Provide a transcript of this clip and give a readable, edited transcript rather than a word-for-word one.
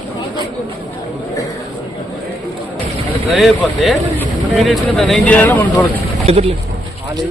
అది డ్రై అయిపోతే ఇమీడియట్గా దాన్ని ఏం చేయాలో మనం చూడచ్చు.